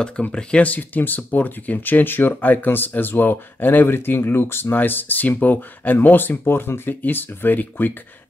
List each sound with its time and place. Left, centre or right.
0.3 s speech: centre
0.6 s speech: left